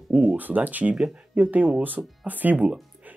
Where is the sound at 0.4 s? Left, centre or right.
Right.